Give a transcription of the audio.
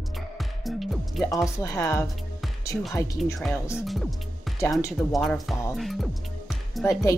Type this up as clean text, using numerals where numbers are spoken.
They also have two hiking trails down to the waterfall. But thank